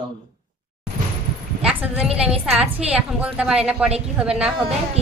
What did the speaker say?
হলো। একসাথে তো মিলেমিশে আছি, এখন বলতে পারি না পরে কি হবে না হবে।